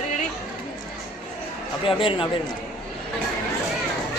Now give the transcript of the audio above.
அப்படியே அப்படியே இருங்க, அப்படியே இருங்க.